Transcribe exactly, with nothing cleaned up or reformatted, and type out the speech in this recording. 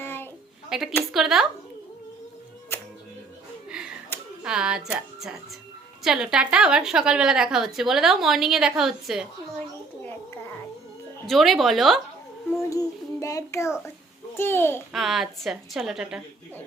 একটা কিস করে দাও। আচ্ছা আচ্ছা আচ্ছা, চলো টাটা, আবার সকালবেলা দেখা হচ্ছে। বলে দাও মর্নিংয়ে দেখা হচ্ছে। জোরে বলো। আচ্ছা চলো টাটা।